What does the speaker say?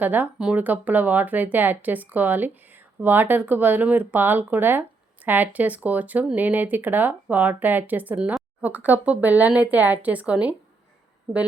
కదా, 3 కప్పుల వాటర్ అయితే యాడ్ చేసుకోవాలి. వాటర్కు బదులు మీరు పాలు కూడా యాడ్ చేసుకోవచ్చు. నేనైతే ఇక్కడ వాటర్ యాడ్ చేస్తున్నా. 1 కప్పు బెల్లాన్ని అయితే యాడ్ చేసుకొని.